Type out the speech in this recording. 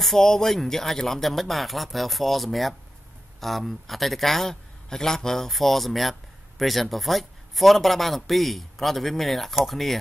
For វិញយើងអាចច្រឡំតែមិនបាទខ្លះប្រើ for សម្រាប់អតីតកាលហើយខ្លះប្រើ for សម្រាប់ present perfect។ For នឹងប្រើបានទាំងពីរគ្រាន់តែវាមានលក្ខណៈខុសគ្នា។